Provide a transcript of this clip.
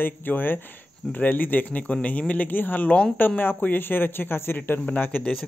एक जो है रैली देखने को नहीं मिलेगी। हाँ, लॉन्ग टर्म में आपको ये शेयर अच्छे खासे रिटर्न बना के दे सकता।